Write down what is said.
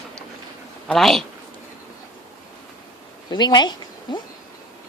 อะไร ไปวิ่งไหม